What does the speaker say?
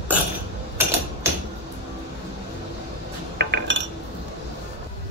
(no speech)